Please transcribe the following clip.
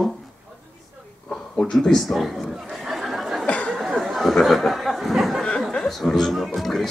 O džudistovi. Jsem rozuměl o.